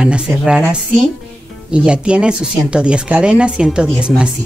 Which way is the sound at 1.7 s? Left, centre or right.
Right.